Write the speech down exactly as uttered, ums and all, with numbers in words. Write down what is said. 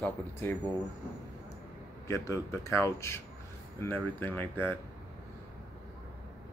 Top of the table, get the, the couch and everything like that.